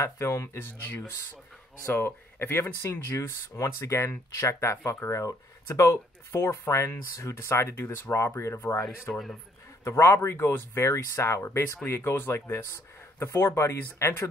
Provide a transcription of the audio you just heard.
That film is Juice. So if you haven't seen Juice, once again, check that fucker out. It's about four friends who decide to do this robbery at a variety store, and the robbery goes very sour. Basically, it goes like this. The four buddies enter